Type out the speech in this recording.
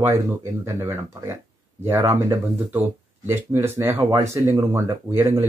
കുറവായിരുന്നു എന്ന് തന്നെ വേണം പറയാൻ. ജയറാമിന്റെ ബന്ധുത്വവും ലക്ഷ്മിയുടെ സ്നേഹവാത്സല്യങ്ങളും കൊണ്ട് ഉയരങ്ങളിൽ.